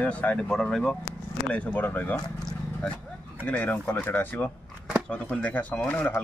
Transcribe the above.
Side border ରହିବ, ହେଇଗଲା। ଏସବୁ ବର୍ଡ଼ର ରହିବ, ହେଇଗଲା। ଏରକମ କଲର୍ ଚାର୍ଟ ଆସିବ। ସବୁ ତ ଖୋଲି ଦେଖିବା ସମ୍ଭବ ନାହିଁ। ଗୋଟେ।